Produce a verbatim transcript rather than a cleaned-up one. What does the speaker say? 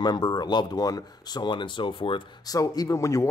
Member, a loved one, so on and so forth. So even when you